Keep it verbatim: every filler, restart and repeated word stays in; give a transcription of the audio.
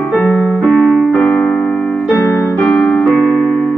(no speech)